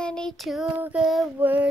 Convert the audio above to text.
Two good words.